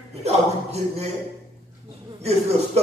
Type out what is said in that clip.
You know how we get, man. Get a little stuff.